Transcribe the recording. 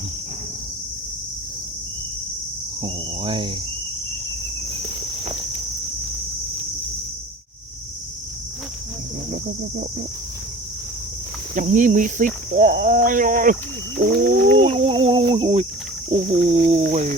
โอ้ย อย่างนี้มีสิทธิ์โอ้ยโอ้ยโอ้ยโอ้ยโอ้ยโอ้โห